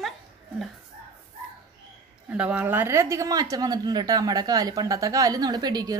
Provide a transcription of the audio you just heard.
ഉണ്ടോ, വളരെയധികം മാറ്റം വന്നിട്ടുണ്ട് കേട്ടോ അമ്മയുടെ കാല്. പണ്ടത്തെ കാല് നമ്മൾ പെഡിക്യൂർ.